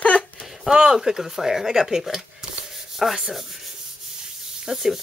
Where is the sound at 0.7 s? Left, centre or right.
Right.